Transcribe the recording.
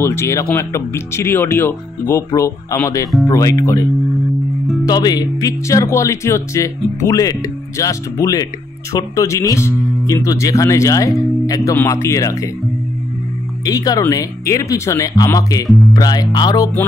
বলছি, এরকম একটা বিচ্ছিরি অডিও গোপ্রো আমাদের প্রোভাইড করে। তবে পিকচার কোয়ালিটি হচ্ছে bullet, just bullet. ছোট্ট জিনিস, কিন্তু যেখানে যায় একদম মাতিয়ে রাখে। এই কারণে এর পিছনে আমাকে প্রায় আরও 15।